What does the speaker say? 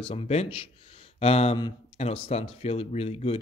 On bench, and I was starting to feel it really good.